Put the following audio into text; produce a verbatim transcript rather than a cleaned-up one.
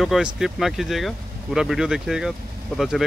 को स्किप ना कीजिएगा, पूरा वीडियो देखिएगा, पता चलेगा।